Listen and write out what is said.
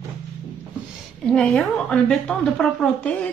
هنايا ال béton de propreté.